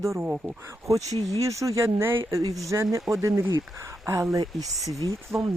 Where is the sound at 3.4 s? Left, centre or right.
Right.